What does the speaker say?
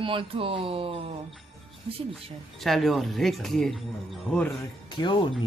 Molto, come si dice? C'ha le orecchie, orecchioni.